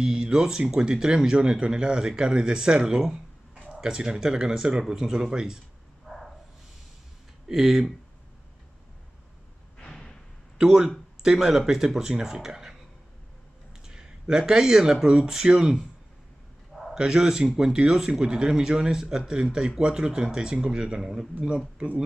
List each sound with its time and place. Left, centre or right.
0.0 s speech: centre
6.0 s a sound: centre
7.4 s speech: centre
9.8 s a sound: centre
10.6 s speech: centre
13.8 s speech: centre
16.9 s speech: centre
21.7 s speech: right